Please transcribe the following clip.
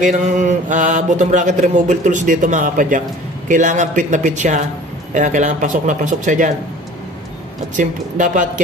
Ng bottom bracket removal tools dito mga kapadyak. Kailangan fit na fit siya. Kaya kailangan pasok na pasok siya dyan. At dapat.